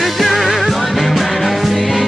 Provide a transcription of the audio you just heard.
Join me when I'm singing.